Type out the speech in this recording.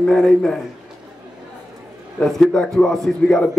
Amen, amen. Let's get back to our seats. We got a